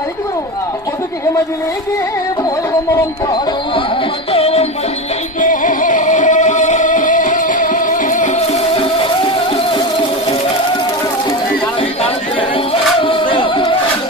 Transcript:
ఐదుగురు పొద్దుకి మజిలీకి పోయి బొమ్మ పంపారు.